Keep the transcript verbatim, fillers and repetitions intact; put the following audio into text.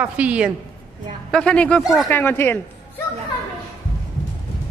Vad fin. Då kan ni gå upp och åka en gång till.